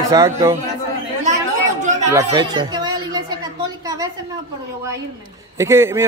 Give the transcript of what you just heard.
Exacto. La fecha. Que vaya a la iglesia católica a veces mejor, pero yo voy a irme. Es que, mira.